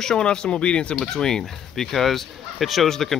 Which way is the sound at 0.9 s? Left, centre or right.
Centre.